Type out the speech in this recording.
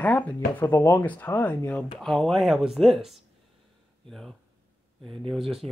Happened. For the longest time, all I had was this, and it was just,